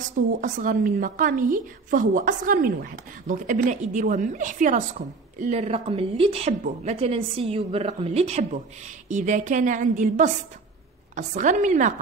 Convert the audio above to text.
بسطه أصغر من مقامه فهو أصغر من واحد. Donc أبنائي ديروها مليح في راسكم، الرقم اللي تحبوه، مثلا سيو بالرقم اللي تحبوه، إذا كان عندي البسط أصغر من المقام.